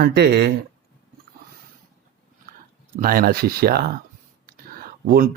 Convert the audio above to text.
అంటే, నాయన శిష్య, ఒంటు.